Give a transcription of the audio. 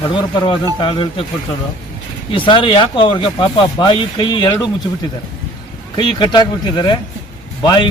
ಬಡವರ ಪರವಾದಂಥ ಆಡಳಿತ ಕೊಟ್ಟರು. ಈ ಸಾರಿ ಯಾಕೋ ಅವ್ರಿಗೆ ಪಾಪ ಬಾಯಿ ಕೈ ಎರಡೂ ಮುಚ್ಚಿಬಿಟ್ಟಿದ್ದಾರೆ. ಕೈ ಕಟ್ಟಾಕ್ಬಿಟ್ಟಿದ್ದಾರೆ, ಬಾಯಿ.